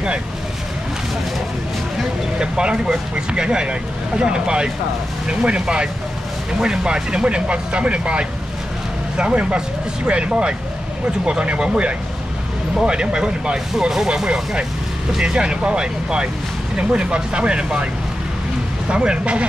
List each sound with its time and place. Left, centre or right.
2.3 s speech: right
18.9 s speech: right